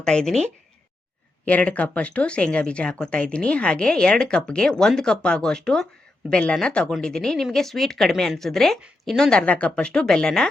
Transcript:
ಇದ್ದೀನಿ. 2 ಕಪ್ಪಷ್ಟು ಶೇಂಗಾ ಬೀಜ ಹಾಕೋತಾ ಇದ್ದೀನಿ. ಹಾಗೆ 2 ಕಪ್ಗೆ 1 ಕಪ್ ಆಗುವಷ್ಟು ಬೆಲ್ಲನ ತಗೊಂಡಿದ್ದೀನಿ. ನಿಮಗೆ ಸ್ವೀಟ್ ಕಡಿಮೆ ಅನಿಸಿದ್ರೆ ಇನ್ನೊಂದು ಅರ್ಧ ಕಪ್ಪಷ್ಟು ಬೆಲ್ಲನ.